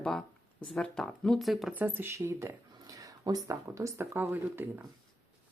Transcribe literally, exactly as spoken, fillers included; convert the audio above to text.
Звертати. Ну, цей процес ще йде. Ось так от, ось така ви людина.